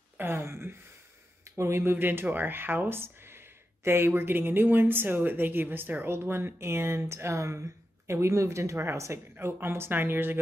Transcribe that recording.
When we moved into our house, they were getting a new one, so they gave us their old one, and we moved into our house like almost 9 years ago.